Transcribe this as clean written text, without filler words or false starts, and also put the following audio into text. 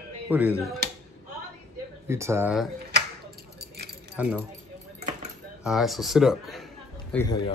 What is it? You tired? I know. All right, so sit up. Hey, y'all.